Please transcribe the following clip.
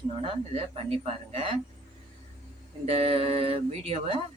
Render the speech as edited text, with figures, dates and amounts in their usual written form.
இதை பண்ணி பாருங்கள். இந்த வீடியோவை.